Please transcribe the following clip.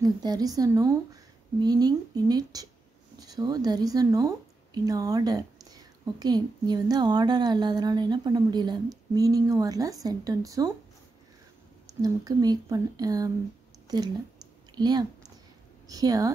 If there is a no meaning in it, so there is a no in order. Okay, இங்கே வந்து ஆர்டராக இல்லாதனால என்ன பண்ண முடியல, மீனிங்கும் வரல, சென்டென்ஸும் நமக்கு மேக் பண்ண தெரில இல்லையா? Here.